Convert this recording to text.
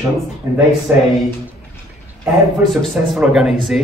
And they say every successful organization.